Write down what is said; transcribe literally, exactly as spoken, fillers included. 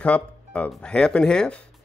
Cup of half and half.